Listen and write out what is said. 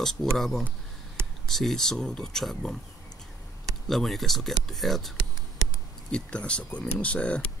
Diaszpórában, szétszóródottságban. Levonjuk ezt a 2 E-t, itt lesz akkor mínusz E.